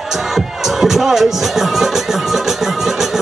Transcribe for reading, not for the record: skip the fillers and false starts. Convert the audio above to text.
Because.